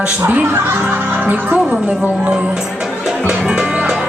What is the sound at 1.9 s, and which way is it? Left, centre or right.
Speech, right.